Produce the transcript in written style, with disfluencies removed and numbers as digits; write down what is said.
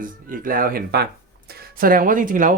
อีกแล้วเห็นปะ แสดงว่าจริงๆแล้ว